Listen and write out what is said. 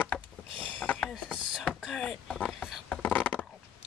This is so good.